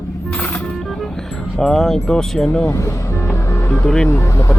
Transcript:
Ah, ito si ano. Dito rin.